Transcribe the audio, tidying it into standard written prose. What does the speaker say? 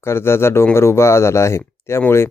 कर्जाचा डोंगर उभा झाला आहे. त्यामुळे.